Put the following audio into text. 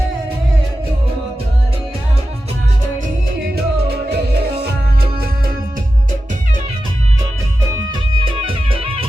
રે તો દરિયા આગળી ડોળેવા.